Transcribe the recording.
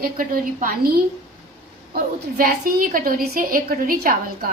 एक कटोरी पानी और वैसे ही कटोरी से एक कटोरी चावल का।